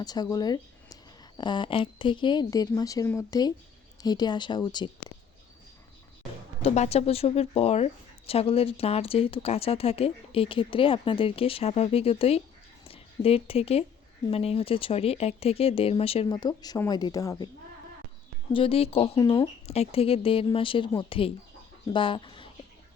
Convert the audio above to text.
ছাগলের 1 থেকে 1.5 মাসের মধ্যেই হিটে আসা উচিত। তো বাচ্চা প্রসবের পর ছাগলের নাড় যেহেতু কাঁচা থাকে, এই ক্ষেত্রে আপনাদেরকে স্বাভাবিকতই 1 থেকে 1.5 মাসের মতো সময় দিতে হবে। যদি কখনো 1 থেকে 1.5 মাসের মধ্যেই বা